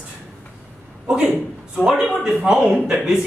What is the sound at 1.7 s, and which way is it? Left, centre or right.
Speech, centre.